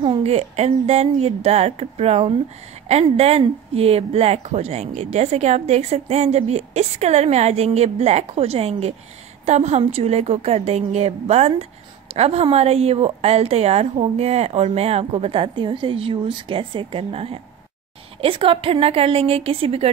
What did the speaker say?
होंगे and then ये dark brown and then ये ब्लैक हो जाएंगे। जैसे कि आप देख सकते हैं, जब ये इस कलर में आ जाएंगे, ब्लैक हो जाएंगे, तब हम चूल्हे को कर देंगे बंद। अब हमारा ये वो ऑयल तैयार हो गया है और मैं आपको बताती हूँ इसे यूज़ कैसे करना है। इसको आप ठंडा कर लेंगे किसी भी।